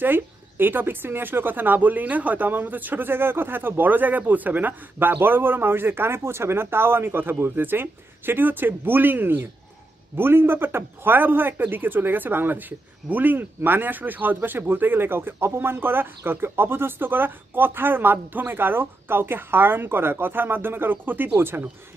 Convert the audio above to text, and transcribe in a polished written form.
চাই। এই টপিকসটি নিয়ে আসলে কথা না বললেই না, হয়তো আমার মতো ছোট জায়গার কথা এত বড় জায়গায় পৌঁছাবে না বা বড় বড় মানুষদের কানে পৌঁছাবে না, তাও আমি কথা বলতে চাই। সেটি হচ্ছে বুলিং নিয়ে। বুলিং ব্যাপারটা ভয়াবহ একটা দিকে চলে গেছে বাংলাদেশে। বুলিং মানে আসলে সহজ ভাষায় বলতে গেলে কাউকে অপমান করা, কাউকে অপদস্থ করা, কথার মাধ্যমে কাউকে হার্ম করা, কথার মাধ্যমে কারো ক্ষতি পৌঁছানো।